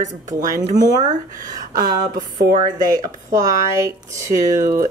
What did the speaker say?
Blend more before they apply to